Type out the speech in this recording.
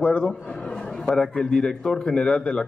Acuerdo para que el director general de la